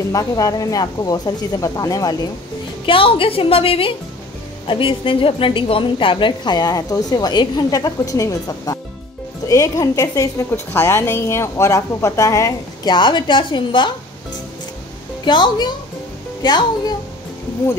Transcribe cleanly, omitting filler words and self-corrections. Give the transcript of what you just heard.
Simba के बारे में मैं आपको बहुत सारी चीज़ें बताने वाली हूँ। क्या हो गया सिम्बा बेबी? अभी इसने जो अपना डीवॉर्मिंग टैबलेट खाया है तो उसे 1 घंटे तक कुछ नहीं मिल सकता। तो 1 घंटे से इसने कुछ खाया नहीं है। और आपको पता है क्या बेटा सिम्बा, क्या हो गया, क्या हो गया? मुँह।